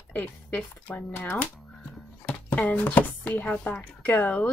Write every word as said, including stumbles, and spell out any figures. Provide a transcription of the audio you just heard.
a fifth one now and just see how that goes.